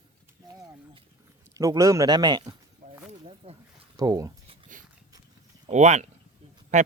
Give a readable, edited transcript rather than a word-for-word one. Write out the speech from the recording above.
แม่น ลูกลืมเลยได้แม่ บ่ได้ลืมแล้ว โถูอ้วน